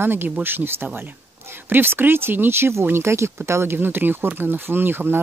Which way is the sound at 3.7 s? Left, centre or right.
Right.